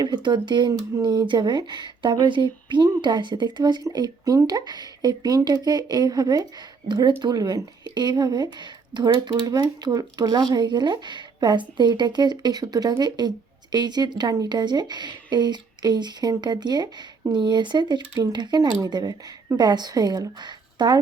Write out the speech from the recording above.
ভেতর দিয়ে নিয়ে যাবেন। তারপরে যে পিনটা আছে দেখতে পাচ্ছেন, এই পিনটাকে এইভাবে ধরে তুলবেন, এইভাবে ধরে তুলবেন। তোলা হয়ে গেলে ব্যাস, এইটাকে, এই সুতোটাকে এই যে ডান্ডিটা আছে এইখানটা দিয়ে নিয়ে এসে পিনটাকে নামিয়ে দেবেন, ব্যাস হয়ে গেল। তার।